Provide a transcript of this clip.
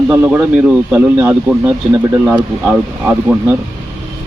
ప్రాంతంలో కూడా మీరు తల్లుల్ని ఆదుకుంటున్నారు, చిన్న బిడ్డల్ని ఆదుకుంటున్నారు.